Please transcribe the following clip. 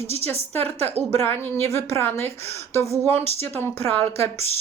Widzicie stertę ubrań niewypranych, to włączcie tą pralkę,